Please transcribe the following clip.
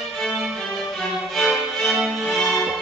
(no speech)